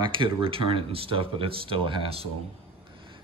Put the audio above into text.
I could return it and stuff, but it's still a hassle.